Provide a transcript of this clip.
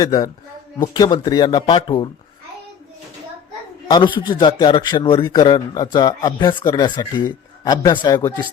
निवेदन मुख्यमंत्री यांना पाठवून अनुसूचित जाती आरक्षण वर्गीकरणाचा अभ्यास करण्यासाठी अभ्यास आयोगाची.